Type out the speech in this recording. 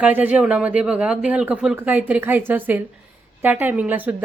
सकाळच्या जेवणामध्ये बघा अगदी हलकं फुलकं काहीतरी खायचं असेल त्या टायमिंगला सुद्धा.